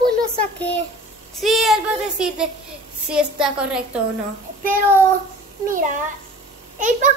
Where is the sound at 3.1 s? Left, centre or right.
Centre.